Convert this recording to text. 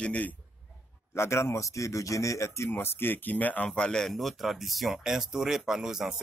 La grande mosquée d'Odienné est une mosquée qui met en valeur nos traditions instaurées par nos ancêtres.